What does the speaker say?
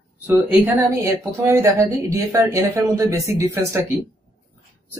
So এইখানে আমি প্রথমে আমি দেখাই দিই ডিএফএ আর এনএফএ এর মধ্যে বেসিক ডিফারেন্সটা কি।